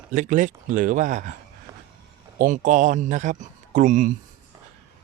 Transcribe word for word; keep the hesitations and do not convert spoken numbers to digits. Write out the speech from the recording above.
เล็กๆ หรือว่า องค์กรนะครับ กลุ่ม